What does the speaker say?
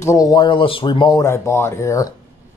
Little wireless remote I bought here.